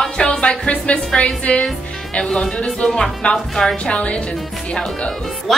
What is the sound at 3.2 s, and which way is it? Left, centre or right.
Speech, left.